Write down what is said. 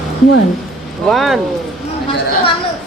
1. 1.